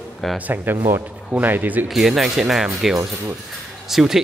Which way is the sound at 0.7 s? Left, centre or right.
Right.